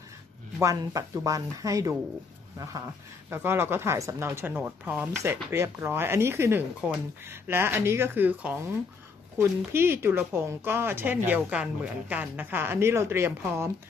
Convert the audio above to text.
วันปัจจุบันให้ดูนะคะ แล้วก็เราก็ถ่ายสำเนาโฉนดพร้อมเสร็จเรียบร้อย อันนี้คือหนึ่งคน และอันนี้ก็คือของคุณพี่จุลพงศ์ก็เช่นเดียวกันเหมือนกันนะคะ อันนี้เราเตรียมพร้อม